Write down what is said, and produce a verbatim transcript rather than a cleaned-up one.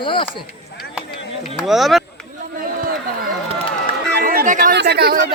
বোঝা যাবে। দেখা দেখা।